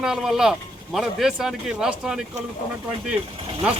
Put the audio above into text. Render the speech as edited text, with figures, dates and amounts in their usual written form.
వల్ల మన దేశానికి, రాష్ట్రానికి కలుగుతున్నటువంటి నష్టాలు.